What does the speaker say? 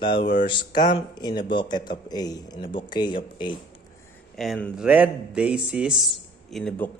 Flowers come in a bouquet of eight, in a bouquet of eight. And red daisies in a bouquet.